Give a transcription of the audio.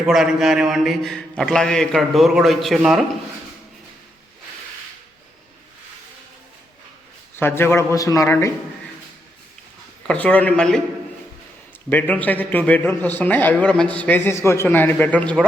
పెట్టుకోవడానికి కానివ్వండి. అట్లాగే ఇక్కడ డోర్ కూడా ఇచ్చి ఉన్నారు. సజ్జ కూడా పోస్తున్నారండి. ఇక్కడ చూడండి, మళ్ళీ బెడ్రూమ్స్ అయితే 2 బెడ్రూమ్స్ వస్తున్నాయి. అవి కూడా మంచి స్పేసెస్గా వచ్చి ఉన్నాయండి బెడ్రూమ్స్ కూడా.